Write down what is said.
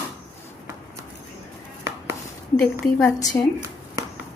দেখতেই পাচ্ছেন।